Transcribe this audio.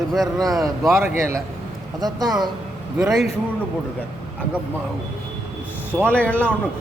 பேர்னா துவாரகையில். அதைத்தான் விரைசூழ்னு போட்டிருக்கார். அங்கே சோலைகள்லாம் ஒன்றும்.